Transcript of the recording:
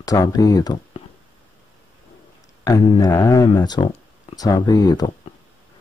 تبيض. النعامة تبيض.